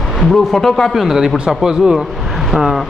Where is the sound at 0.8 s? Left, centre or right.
Centre.